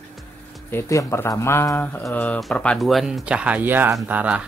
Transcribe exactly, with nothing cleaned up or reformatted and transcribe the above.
Yaitu yang pertama, eh, perpaduan cahaya antara